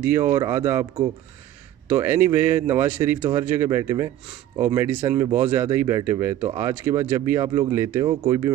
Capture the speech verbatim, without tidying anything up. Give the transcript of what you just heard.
दिया और आधा आपको। तो एनी वे, नवाज़ शरीफ तो हर जगह बैठे हुए और मेडिसन में बहुत ज़्यादा ही बैठे हुए हैं। तो आज के बाद जब भी आप लोग लेते हो कोई भी।